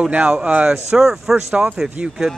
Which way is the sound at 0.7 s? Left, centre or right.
Centre.